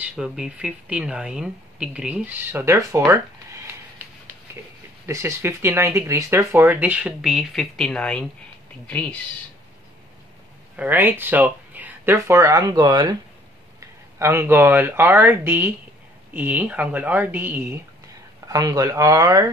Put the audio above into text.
Will be 59 degrees. So therefore, okay, this is 59 degrees. Therefore, this should be 59 degrees. Alright, so therefore, angle RDE, angle RDE, angle